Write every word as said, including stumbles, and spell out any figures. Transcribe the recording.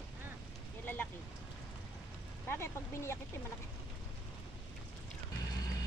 Ah, yung lalaki. Bagay, pag biniyak ito, malaki.